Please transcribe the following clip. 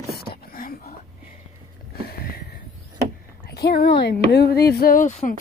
Step in that mud. I can't really move these though since